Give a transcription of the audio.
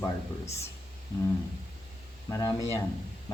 Barbers. Marami yan.